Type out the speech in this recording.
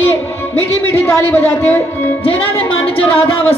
मीठी मीठी ताली बजाते हुए जिन्होंने मन च राधा।